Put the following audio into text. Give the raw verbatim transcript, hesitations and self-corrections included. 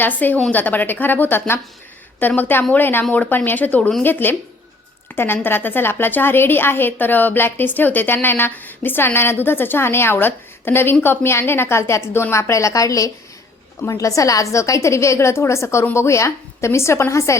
जास्त हे होऊन जातं, बटाटे खराब होतात ना, तर मग त्यामुळे ना मोड पण मी असे तोडून घेतले. त्यानंतर आता चला, आपला चहा रेडी आहे. तर ब्लॅक टीच ठेवते. त्यांना आहे ना, मिस्टरांना आहे ना दुधाचा चहा नाही आवडत. तर नवीन कप मी आणले ना काल, त्यातले दोन वापरायला काढले. म्हटलं चला, आज काहीतरी वेगळं थोडंसं करून बघूया. तर मिस्टर पण हसायला.